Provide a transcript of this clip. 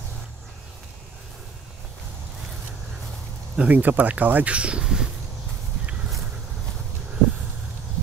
La finca para caballos.